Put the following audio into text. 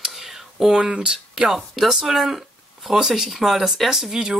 Und ja, das soll dann voraussichtlich mal das erste Video.